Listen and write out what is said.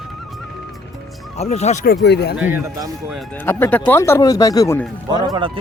আপনি ঠাস করে কই দেন। আপনি একটা কন, তারপরে ভাই কইব নি। বড় কটা।